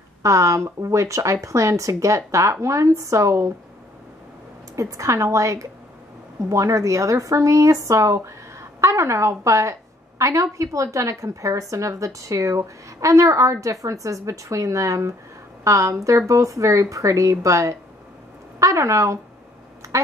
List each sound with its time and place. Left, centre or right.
0.2 s a woman's voice: right
4.7 s a woman's voice: right